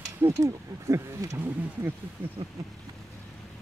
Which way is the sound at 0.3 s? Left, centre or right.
Right.